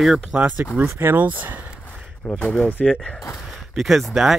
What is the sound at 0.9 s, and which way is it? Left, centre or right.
Speech, right.